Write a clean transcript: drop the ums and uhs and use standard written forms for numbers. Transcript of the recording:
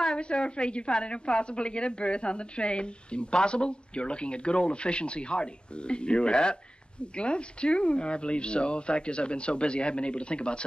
I was so afraid you'd find it impossible to get a berth on the train. Impossible? You're looking at good old Efficiency Hardy. New hat? Gloves, too. I believe so. The fact is, I've been so busy I haven't been able to think about such